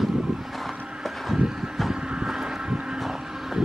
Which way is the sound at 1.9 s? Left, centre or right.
Right.